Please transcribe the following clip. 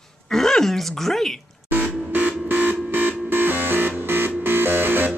It's great.